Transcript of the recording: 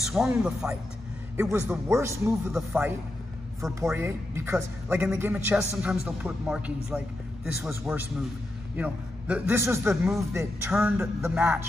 Swung the fight. It was the worst move of the fight for Poirier because, like in the game of chess, sometimes they'll put markings like this was worst move. You know, this was the move that turned the match.